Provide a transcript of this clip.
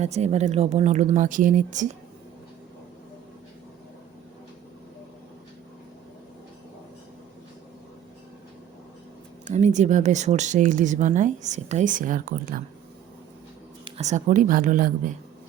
আছে, এবারে লবণ হলুদ মাখিয়ে নিচ্ছি। আমি যেভাবে সর্ষে ইলিশ বানাই সেটাই শেয়ার করলাম, আশা করি ভালো লাগবে।